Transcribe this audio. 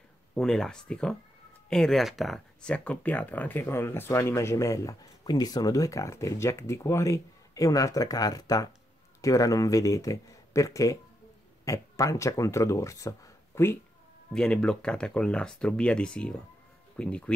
Un elastico e in realtà si è accoppiato anche con la sua anima gemella, quindi sono due carte, il Jack di cuori e un'altra carta che ora non vedete perché è pancia contro dorso. Qui viene bloccata col nastro biadesivo, quindi qui.